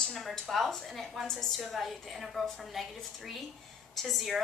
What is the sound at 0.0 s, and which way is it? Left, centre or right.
A woman's voice, centre.